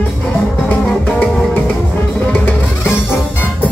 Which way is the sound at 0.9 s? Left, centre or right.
Centre.